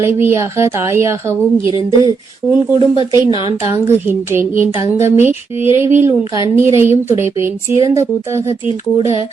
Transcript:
தலைவியாக தாயாகவும் இருந்து உன் குடும்பத்தை நான் தாங்குகின்றேன். என் தங்கமே, விரைவில் உன் கண்ணீரையும் துடைப்பேன். சிறந்த புத்தகத்தில் கூட.